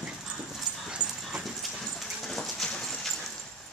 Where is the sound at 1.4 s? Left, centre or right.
Centre.